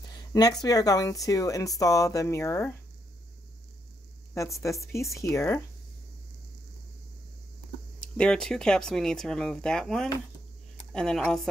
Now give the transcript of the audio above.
Next, we are going to install the mirror. That's this piece here. There are two caps we need to remove, that one, and then also